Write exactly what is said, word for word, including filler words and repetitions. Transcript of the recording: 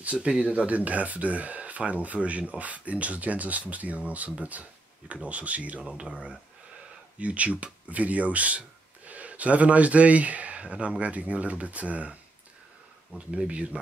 It's a pity that I didn't have the final version of Insurgentes from Steven Wilson, but you can also see it on other uh, YouTube videos. So have a nice day, and I'm getting a little bit, uh, want to maybe use my